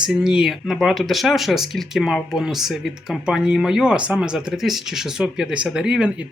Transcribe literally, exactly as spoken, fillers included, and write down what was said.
Ціні набагато дешевше, оскільки мав бонуси від компанії Moyo, а саме за три тисячі шістсот п'ятдесят гривень. І